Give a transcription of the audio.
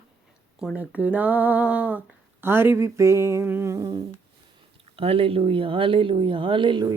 உனக்கு நான் அறிவிப்பேன். ஹல்லேலூயா, ஹல்லேலூயா, ஹல்லேலூயா.